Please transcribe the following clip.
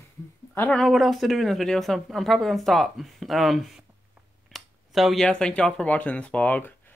I don't know what else to do in this video, so I'm probably gonna stop. So yeah, thank y'all for watching this vlog.